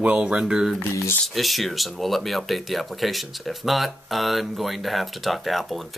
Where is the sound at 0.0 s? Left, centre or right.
Right.